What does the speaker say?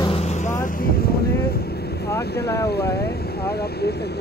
बाद ही इन्होंने आग जलाया हुआ है। आग आप देख सकते।